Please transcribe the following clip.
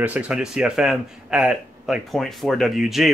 600 CFM at like 0.4 WG.